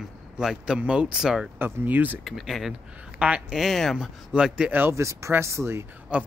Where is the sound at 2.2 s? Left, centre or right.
Centre.